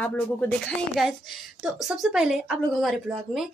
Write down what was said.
आप लोगों को दिखाएंगे गाइस। तो सबसे पहले आप लोग हमारे ब्लॉग में।